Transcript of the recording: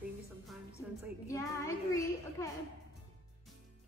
Creamy sometimes, so it's like Yeah, I agree. Okay.